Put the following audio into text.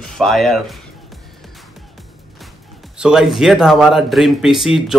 Fire. So guys ये था हमारा ड्रीम पीसी जो।